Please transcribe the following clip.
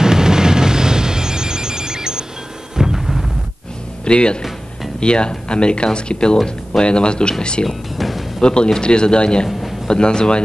Привет, я американский пилот военно-воздушных сил. Выполнив три задания под названием.